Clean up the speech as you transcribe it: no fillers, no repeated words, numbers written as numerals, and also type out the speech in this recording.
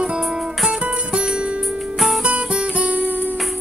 (no speech)